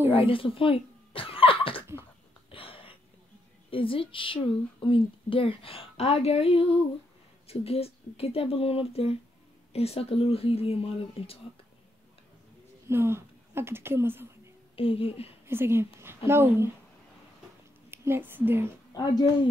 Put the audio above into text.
You're right, that's the point. Is it true? I mean, dare I dare you to get that balloon up there and suck a little helium out of it and talk? No, I could kill myself. Yes, I can. No. Next dare. I dare you.